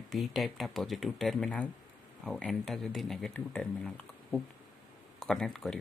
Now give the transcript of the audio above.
P ଟାଇପ୍ଟା positive terminal ଆଉ ଏନ୍ଟା ଯଦି negative ଟର୍ମିନାଲକୁ connect କରିବା।